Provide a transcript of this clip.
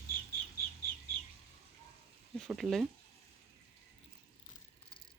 हे फुटले.